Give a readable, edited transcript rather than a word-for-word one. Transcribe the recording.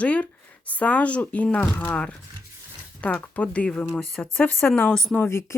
Жир, сажу і нагар. Так, подивимося. Це все на основі.